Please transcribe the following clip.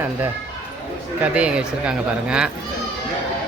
அந்த கதையை இங்கே வச்சுருக்காங்க பாருங்கள்.